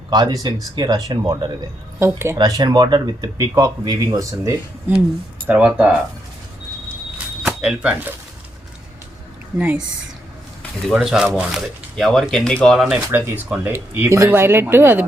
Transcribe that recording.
Khadi silks కి Russian border ఇది. Russian border with peacock weaving వస్తుంది. తర్వాత ఎలిఫెంట్. నైస్. ఇది కూడా చాలా బాగుంటది. ఎవరికి ఎన్ని కావాలన్నా ఇప్పుడే తీసుకోండి. ఈ ఇది వైలెట్, అది.